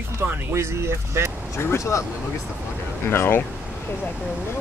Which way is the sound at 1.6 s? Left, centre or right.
Left.